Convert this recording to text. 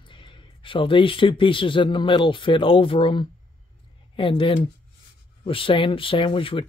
So these two pieces in the middle fit over them, and then was sandwiched with